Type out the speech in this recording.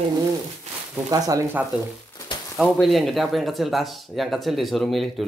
Ini buka saling satu. Kamu pilih yang gede apa yang kecil, Tas? Yang kecil disuruh milih dulu.